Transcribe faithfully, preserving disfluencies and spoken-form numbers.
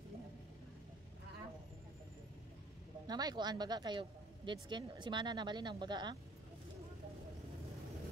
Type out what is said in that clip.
Ah. Namay kuan baga kayo dead skin si mana na balin ang baga ah.